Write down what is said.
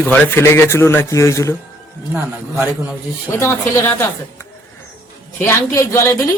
ঘরে ফেলে গেছিল না কি হয়েছিল? না না, ঘরে কোনো কিছু ওই তো আমার ছেলের হাতে আছে, সেই আংটি এই জলে দিলি।